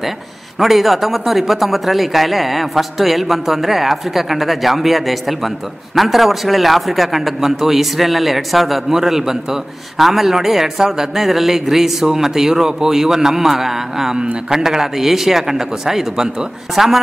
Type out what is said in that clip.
ನೋಡಿ, ಇದು 1929ರಲ್ಲಿ ಈ ಕಾಯಿಲೆ ಫಸ್ಟ್ ಎಲ್ಲಿ ಬಂತು ಅಂದರೆ ಆಫ್ರಿಕಾ ಖಂಡದ ಜಾಂಬಿಯಾ ದೇಶದಲ್ಲಿ ಬಂತು. ನಂತರ ವರ್ಷಗಳಲ್ಲಿ ಆಫ್ರಿಕಾ ಖಂಡಕ್ಕೆ ಬಂತು, ಇಸ್ರೇಲ್ನಲ್ಲಿ 2013ರಲ್ಲಿ ಬಂತು. ಆಮೇಲೆ ನೋಡಿ 2015ರಲ್ಲಿ ಗ್ರೀಸು ಮತ್ತು ಯುರೋಪು, ಇವನ್ ನಮ್ಮ ಖಂಡಗಳಾದ ಏಷ್ಯಾ ಖಂಡಕ್ಕೂ ಸಹ ಇದು ಬಂತು. ಸಾಮಾನ್ಯ.